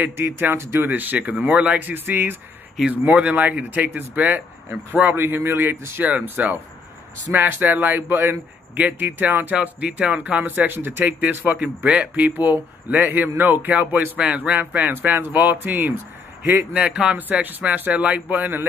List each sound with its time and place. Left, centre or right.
0.0 s speech: right
0.8 s speech: right
1.8 s speech: right
5.1 s speech: right
16.7 s speech: centre